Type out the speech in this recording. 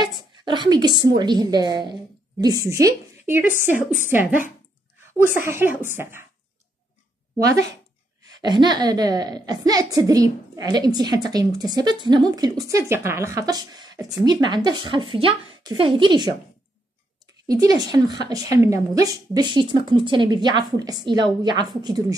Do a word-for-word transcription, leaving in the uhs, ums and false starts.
راح يقسموا عليه les sujets، يعسه استاذه ويصحح له استاذه. واضح؟ هنا أثناء التدريب على امتحان تقييم المكتسبات، هنا ممكن الأستاذ يقرا على خاطرش التلميذ ما عندهش خلفية كيفاه يدير يجاوب، يدير له شحال من خ... شحال من نموذج باش يتمكنوا التلاميذ يعرفوا الأسئلة ويعرفوا كي يديروا.